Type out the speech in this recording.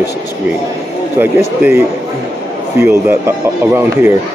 Screen. So I guess they feel that around here.